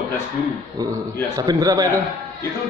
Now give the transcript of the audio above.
12 guru. Ya, Sabin berapa itu? Itu?